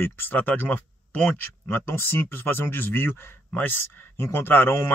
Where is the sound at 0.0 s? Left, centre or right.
Left.